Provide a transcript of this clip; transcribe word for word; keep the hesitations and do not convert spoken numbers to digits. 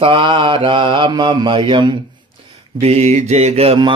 రామమయం బీజగమ.